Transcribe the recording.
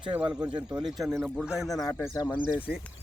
వాళ్ళు కొంచెం తోలిచ్చాను. నిన్న బురద అయిందని ఆపేసా మందేసి.